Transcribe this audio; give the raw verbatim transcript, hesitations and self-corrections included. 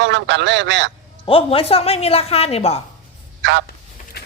ลงน้ำกันเลยแม่ โอ้หวยซองไม่มีราคานี่บอก ครับ